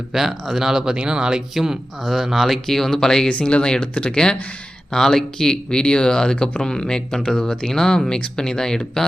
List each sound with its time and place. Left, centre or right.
0.1 s speech: centre
2.0 s speech: centre
2.6 s speech: centre
3.2 s speech: left
4.9 s speech: centre
7.7 s speech: centre